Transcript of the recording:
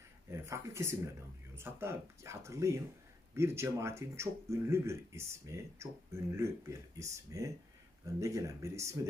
Farklı kesimlerden duyuyoruz. Hatta hatırlayın, bir cemaatin çok ünlü bir ismi, önde gelen bir ismi de.